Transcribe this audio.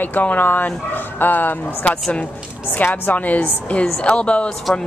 Going on. He's got some scabs on his elbows from